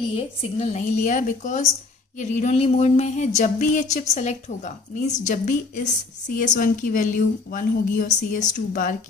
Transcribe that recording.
लिए सिग्नल नहीं लिया because ये read only mode में है। जब भी ये चिप सेलेक्ट होगा, मीन्स जब भी इस CS1 की वैल्यू 1 होगी और CS2 बार।